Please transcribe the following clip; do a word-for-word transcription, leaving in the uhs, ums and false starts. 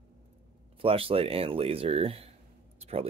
Flashlight and laser. It's probably